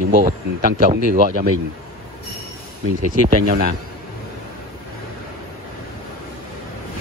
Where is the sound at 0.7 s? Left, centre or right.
Right.